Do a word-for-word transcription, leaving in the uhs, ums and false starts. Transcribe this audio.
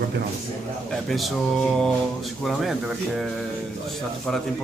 Campionato? Eh, penso sicuramente, perché sono state parate importanti.